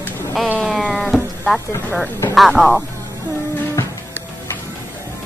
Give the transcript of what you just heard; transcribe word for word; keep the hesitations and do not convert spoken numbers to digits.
And that didn't hurt at all.